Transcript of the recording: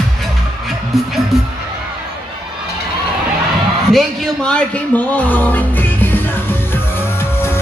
Thank you, Marky Mo.